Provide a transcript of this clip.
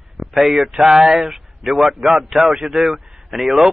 Pay your tithes, do what God tells you to do, and He'll open